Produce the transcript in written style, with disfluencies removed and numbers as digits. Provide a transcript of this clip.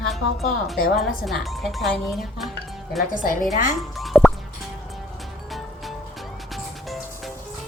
เขาก็แต่ว่าลักษณะคล้ายๆนี้นะคะ เดี๋ยวเราจะใส่เลยนะ